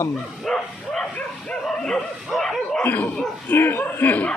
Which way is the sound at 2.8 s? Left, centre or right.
Left.